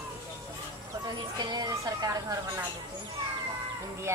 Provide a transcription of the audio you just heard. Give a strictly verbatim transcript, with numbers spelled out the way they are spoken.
Photo खींच के सरकार घर बना देते इंडिया।